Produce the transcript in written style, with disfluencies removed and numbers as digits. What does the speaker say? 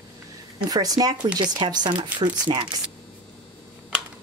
And for a snack, we just have some fruit snacks.